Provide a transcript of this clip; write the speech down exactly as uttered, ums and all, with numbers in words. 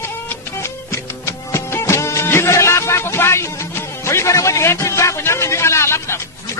Yitere laata ko faayi ko yitere waɗi hettinta ko ñammi ndi ala lamɗam.